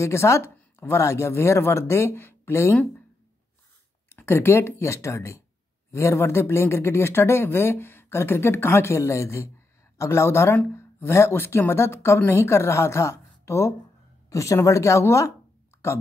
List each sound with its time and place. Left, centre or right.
0.0 s speech: left
4.1 s a woman's voice: left